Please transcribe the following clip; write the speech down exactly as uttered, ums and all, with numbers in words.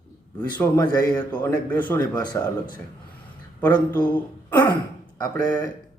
વિશ્વમાં જઈએ તો અનેક દેશોની ભાષા અલગ છે, પરંતુ આપણે.